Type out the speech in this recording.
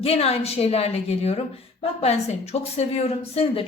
Gene aynı şeylerle geliyorum. Bak ben seni çok seviyorum. Seni de